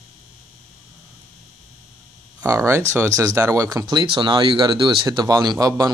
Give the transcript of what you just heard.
Alright, so it says data wipe complete. So now all you got to do is hit the volume up button.